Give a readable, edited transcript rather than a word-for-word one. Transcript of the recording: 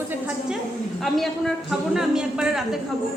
বসে খাচ্ছে। আমি এখন আর খাবো না, আমি একবারে রাতে খাবো।